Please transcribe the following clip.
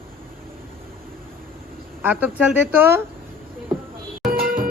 আতপ চাল দে তো।